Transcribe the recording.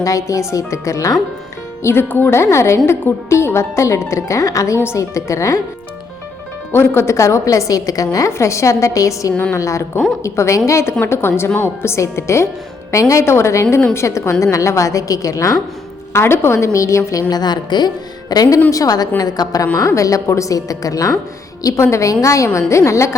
வெங்காயத்தையும் சேர்த்துக்கலாம். இது கூட நான் 2 குட்டி வத்தல் எடுத்திருக்கேன், அதையும் சேர்த்துக்கிறேன். ஒரு கொத்து கருவேப்பிலை சேர்த்துக்கோங்க. ஃப்ரெஷ்ஷாக இருந்தால் டேஸ்ட் இன்னும் நல்லாயிருக்கும். இப்போ வெங்காயத்துக்கு மட்டும் கொஞ்சமாக உப்பு சேர்த்துட்டு வெங்காயத்தை ஒரு 2 நிமிஷத்துக்கு வந்து நல்லா வதக்கிக்கலாம். அடுப்பு வந்து மீடியம் ஃப்ளேமில் தான் இருக்குது. 2 நிமிஷம் வதக்குனதுக்கப்புறமா வெள்ளைப்பூடு சேர்த்துக்கலாம். இப்போ இந்த வெங்காயம் வந்து நல்லா